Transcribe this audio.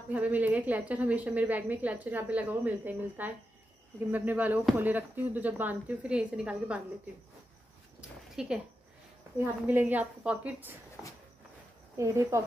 यहाँ पे मिलेगा क्लचर, हमेशा मेरे बैग में क्लचर यहाँ पे लगा हुआ मिलता ही मिलता है, लेकिन मैं अपने बालों को खोले रखती हूँ तो जब बांधती हूँ फिर यहीं से निकाल के बांध लेती हूँ, ठीक है। तो यहाँ पे मिलेंगे आपको पॉकेट्स, ये।